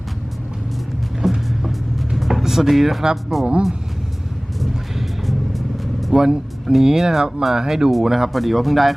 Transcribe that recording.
สวัสดีนะครับผม วันนี้นะครับมาให้ดูนะครับ พอดีว่าเพิ่งได้